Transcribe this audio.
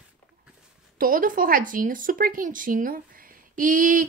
Todo forradinho, super quentinho. E